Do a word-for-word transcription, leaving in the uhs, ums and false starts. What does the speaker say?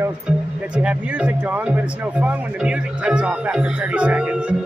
That you have music on, but it's no fun when the music cuts off after thirty seconds.